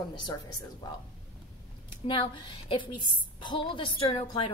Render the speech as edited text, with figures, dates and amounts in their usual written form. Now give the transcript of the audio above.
From the surface as well. Now, if we pull the sternocleidomastoid